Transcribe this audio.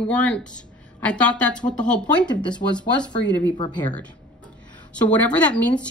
Weren't, I thought that's what the whole point of this was for you to be prepared. So whatever that means to